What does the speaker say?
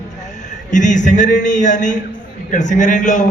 ఇది సింగరేణి కానీ ఇక్కడ సింగరేణిలో.